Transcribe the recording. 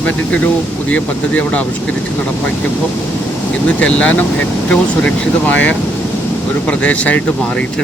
ഗവൺമെൻറ്റിൻ്റെ ഒരു പുതിയ പദ്ധതി അവിടെ ആവിഷ്കരിച്ച് നടപ്പാക്കിയപ്പോൾ ഇന്ന് ചെല്ലാനം ഏറ്റവും സുരക്ഷിതമായ ഒരു പ്രദേശമായിട്ട് മാറിയിട്ടുണ്ട്.